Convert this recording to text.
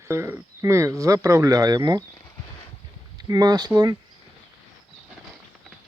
Ми заправляємо маслом.